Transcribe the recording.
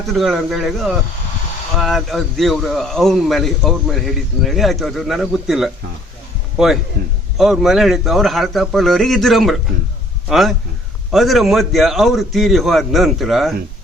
ಅಂದೇಳಿಗ ದೇವರು ಅವನ ಮೇಲೆ ಅವ್ರ ಮೇಲೆ ಹಿಡಿತು ಹೇಳಿ ಆಯ್ತು, ಅದು ನನಗೆ ಗೊತ್ತಿಲ್ಲ. ಓಯ್, ಅವ್ರ ಮೇಲೆ ಹಿಡಿತು, ಅವ್ರು ಹಳತಪ್ಪನವ್ರಿಗೆ ಇದ್ರಂಬ್ರು. ಅದರ ಮಧ್ಯೆ ಅವರು ತೀರಿ ಹೋದ ನಂತರ.